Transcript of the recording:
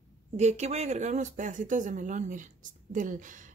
De aquí voy a agregar unos pedacitos de melón, miren, del